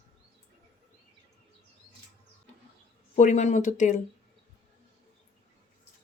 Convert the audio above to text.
পরিমাণ মতো তেল।